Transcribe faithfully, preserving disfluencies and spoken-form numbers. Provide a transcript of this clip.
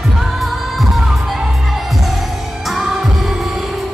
Oh, baby, I believe.